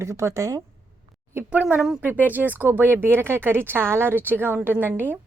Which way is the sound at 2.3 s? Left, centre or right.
Right.